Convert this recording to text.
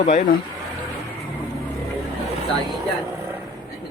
Ba yun, oh. Saging dyan.